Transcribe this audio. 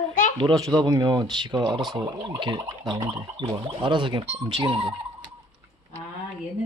놀아주다 보면 지가 알아서 이렇게 나온대. 이거 봐. 알아서 그냥 움직이는 거야. 아, 얘는.